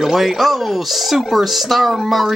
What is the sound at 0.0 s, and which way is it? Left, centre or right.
Speech, centre.